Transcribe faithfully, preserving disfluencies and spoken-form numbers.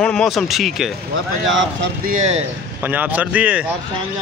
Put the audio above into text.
हुण मौसम ठीक है। पंजाब सर्दी है। पंजाब सर्दी है।